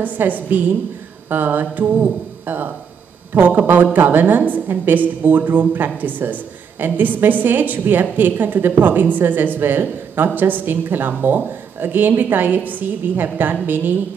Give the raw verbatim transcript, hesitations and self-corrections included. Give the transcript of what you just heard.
Has been uh, to uh, talk about governance and best boardroom practices. And this message we have taken to the provinces as well, not just in Colombo. Again, with I F C, we have done many.